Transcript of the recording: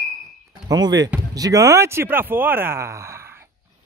Vamos ver. Gigante pra fora.